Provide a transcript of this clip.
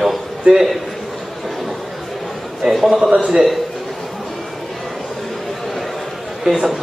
よって、こんな形で検索。